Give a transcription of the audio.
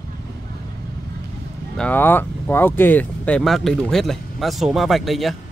Đó, quá ok, tem mác đầy đủ hết này, mã số mã vạch đây nhá.